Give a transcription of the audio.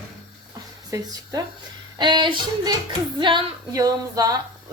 Ses çıktı. Şimdi kızan yağımıza.